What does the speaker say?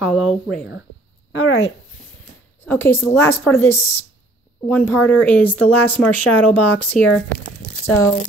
Holo rare. Alright. Okay, so the last part of this one-parter is the last Marshadow box here. So.